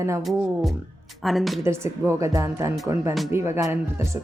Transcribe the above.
ನಾವು ಆನಂದ್ ಬ್ರದರ್ಸಿಗೆ ಹೋಗೋದ ಅಂತ ಅಂದ್ಕೊಂಡು ಬಂದ್ವಿ. ಇವಾಗ ಆನಂದ್ ಬ್ರದರ್ಸ್.